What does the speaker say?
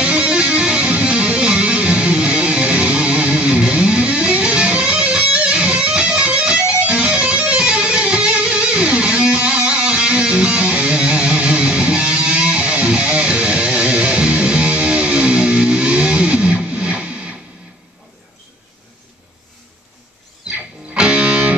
(no speech)